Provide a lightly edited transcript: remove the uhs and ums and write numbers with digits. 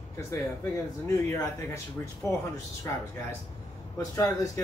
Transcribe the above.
Because I think it's a new year, I think I should reach 400 subscribers, guys. Let's try to at least get